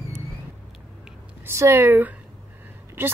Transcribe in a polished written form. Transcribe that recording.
So, just